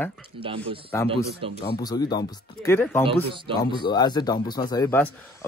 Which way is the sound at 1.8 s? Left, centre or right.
Centre.